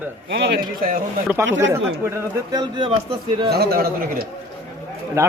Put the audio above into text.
পাকো করে। তেল দিয়ে বাঁচতাছি।